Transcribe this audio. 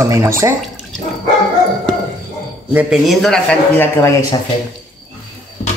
O menos, ¿eh? Dependiendo la cantidad que vayáis a hacer.